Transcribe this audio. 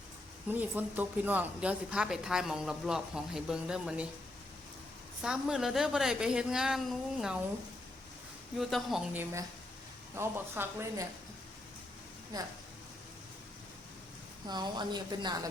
มื้อนี้ฝนตกพี่น้อง เดี๋ยวสิพาไปถ่ายหม่องรอบๆห้องให้เบิ่งเด้อมื้อนี้ 3 มื้อแล้วเด้อบ่ได้ไปเฮ็ดงาน โอ้ เหงา อยู่แต่ห้องนี่แหม เหงาบักคักเลยเนี่ย เนี่ย เหงา อันนี้เป็นหน้าระ